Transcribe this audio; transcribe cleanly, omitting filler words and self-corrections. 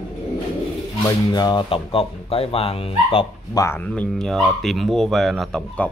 Mình tổng cộng cái vàng cọc bản mình tìm mua về là tổng cộng.